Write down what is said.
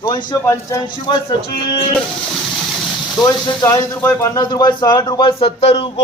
285 रुपये सचिन, 240 रुपये, 50 रुपये, 60 रुपये, 70 रुपये.